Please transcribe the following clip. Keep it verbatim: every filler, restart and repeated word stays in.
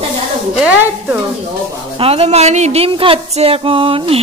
এই তো আমাদের মানি ডিম খাচ্ছে এখন।